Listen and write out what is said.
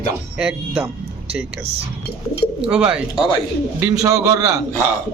একদম। ঠিক আছে। ও ভাই, ও ভাই, ডিম সহ গররা। হ্যাঁ।